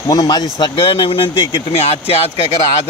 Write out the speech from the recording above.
म्हणून माझी सगळ्यांना विनंती आहे की तुम्ही आजच्या आज काय करा, आज.